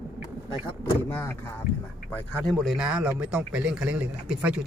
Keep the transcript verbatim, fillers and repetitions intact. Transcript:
ไปครับดีมากครับเห็นไหมปล่อยคลัตช์ให้หมดเลยนะ เราไม่ต้องไปเร่งคันเร่งเลยนะปิดไฟฉุก